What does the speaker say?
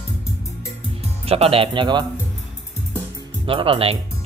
Rất là đẹp nha các bác. Nó rất là nặng.